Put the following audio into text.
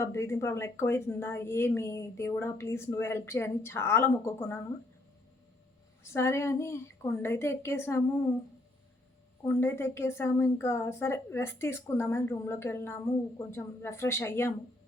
Breathing problem ఎక్కువైతుందా ఏమి, దేవుడా please నువ్వే హెల్ప్ చేయని చాలా మొక్కుకున్నాను. సరే అని కొండైతే ఎక్కేసాము. ఇంకా సరే రెస్ట్ తీసుకుందామని రూమ్లోకి వెళ్ళినాము. కొంచెం రిఫ్రెష్ అయ్యాము.